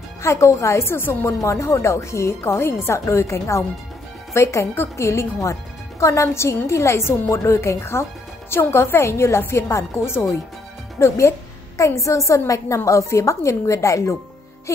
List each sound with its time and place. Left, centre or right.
0.2 s a woman's voice: left
1.4 s a woman's voice: left